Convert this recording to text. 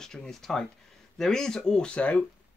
String is tight. There is also